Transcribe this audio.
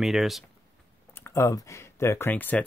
Of the crankset.